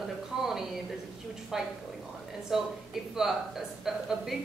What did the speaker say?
Colony, there's a huge fight going on. And so if a big